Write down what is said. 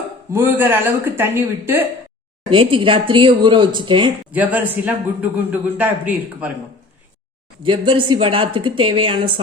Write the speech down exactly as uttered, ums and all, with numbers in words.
முழுகிற அளவுக்கு தண்ணி விட்டு நேற்றுக்கு ராத்திரியே ஊற வச்சுட்டேன். ஜவ்வரிசிலாம் குண்டு குண்டு குண்டா எப்படி இருக்கு பாருங்க. ஜவ்வரிசி வடாத்துக்கு தேவையான.